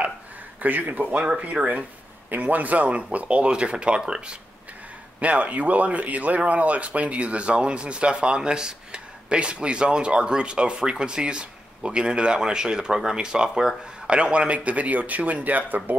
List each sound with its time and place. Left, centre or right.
0.6 s a man's voice: right
1.1 s speech: right
5.2 s speech: right